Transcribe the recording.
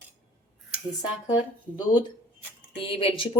ही साखर, दूध, ही वेलची.